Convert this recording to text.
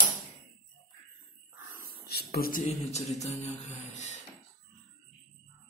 Seperti ini ceritanya guys.